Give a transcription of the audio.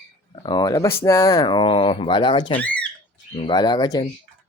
Oh, labas na. Oh, bahala ka dyan. Bahala ka dyan.